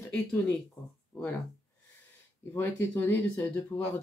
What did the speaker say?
Étonnés, quoi. Voilà. Ils vont être étonnés de pouvoir.